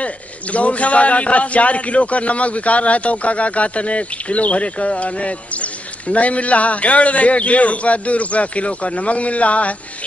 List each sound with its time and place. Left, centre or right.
0.0 s a man's voice: left